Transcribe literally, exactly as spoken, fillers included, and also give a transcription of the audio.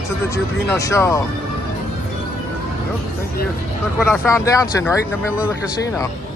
To the Jupino Show. Oh, thank you. Look what I found dancing right in the middle of the casino.